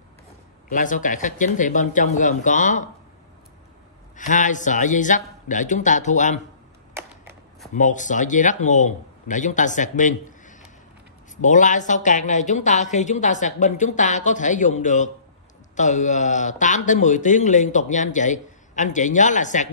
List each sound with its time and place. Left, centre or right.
0.7 s speech: left
4.2 s speech: left
6.9 s a sound: centre
7.7 s speech: left